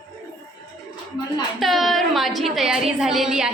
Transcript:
तर माझी तयारी झालेली आहे.